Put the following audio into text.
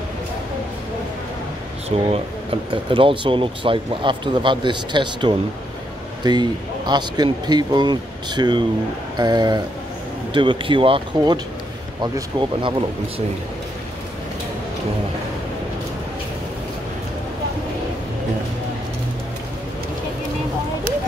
So it also looks like after they've had this test done, the asking people to do a QR code. I'll just go up and have a look and see. Yeah. Get your name already?